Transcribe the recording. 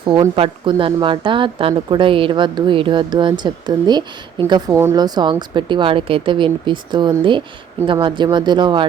Phone పట్టుకుందనమాట. తను కూడా ఏడవద్దు ఏడవద్దు అని చెప్తుంది. ఇంకా ఫోన్లో సాంగ్స్ పెట్టి వాడికైతే వినిపిస్తూ ఉంది. ఇంకా మధ్య మధ్యలో.